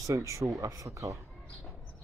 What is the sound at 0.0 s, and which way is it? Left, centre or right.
Speech, right.